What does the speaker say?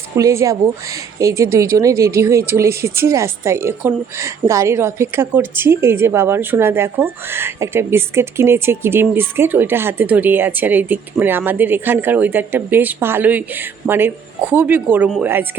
স্কুলে যাব। এই যে দুইজনে রেডি হয়ে চলে এসেছি রাস্তায়, এখন গাড়ির অপেক্ষা করছি। এই যে বাবান সোনা দেখো একটা বিস্কিট কিনেছে, ক্রিম বিস্কিট, ওইটা হাতে ধরিয়ে আছে। আর এইদিক মানে আমাদের এখানকার ওয়েদারটা বেশ ভালোই, মানে খুবই গরম আজকে।